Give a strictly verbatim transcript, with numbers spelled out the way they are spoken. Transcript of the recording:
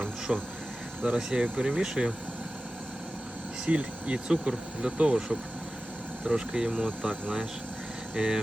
Що? Зараз я її перемішую. Сіль і цукор для того, щоб трошки йому так, знаєш. Е,